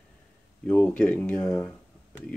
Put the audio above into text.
You're getting.